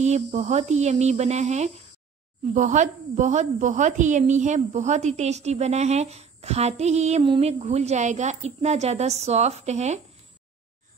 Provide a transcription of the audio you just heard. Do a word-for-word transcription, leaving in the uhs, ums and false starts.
ये बहुत ही यमी बना है, बहुत बहुत बहुत ही यमी है, बहुत ही टेस्टी बना है। खाते ही ये मुंह में घुल जाएगा, इतना ज़्यादा सॉफ्ट है।